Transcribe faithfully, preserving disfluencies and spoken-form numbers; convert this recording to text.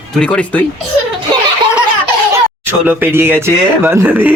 চুরি করিস তুই? ষোলো পেরিয়ে গেছে বান্ধবী।